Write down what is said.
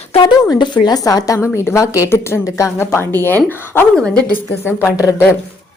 கதவு வந்து ஃபுல்லா சாத்தாம மெதுவா கேட்டுட்டு இருந்துக்காங்க பாண்டியன். அவங்க வந்து டிஸ்கஷன் பண்றது.